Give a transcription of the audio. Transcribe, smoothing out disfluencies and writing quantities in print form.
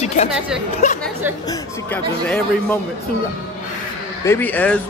She captures every moment. Baby Ez.